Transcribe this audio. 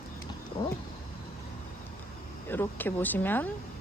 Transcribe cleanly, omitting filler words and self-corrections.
또 이렇게 보시면.